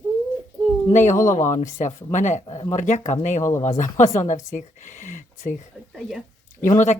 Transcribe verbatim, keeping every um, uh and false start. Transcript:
В неї голова он вся. В мене е, мордяка, в неї голова замазана всіх цих. Та я І воно так.